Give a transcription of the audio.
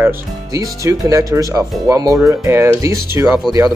These two connectors are for one motor and these two are for the other.